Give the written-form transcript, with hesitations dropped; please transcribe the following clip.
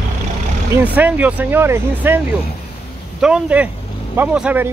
Incendio, señores, incendio. ¿Dónde? Vamos a averiguar.